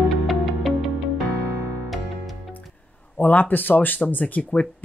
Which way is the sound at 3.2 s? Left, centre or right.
Left.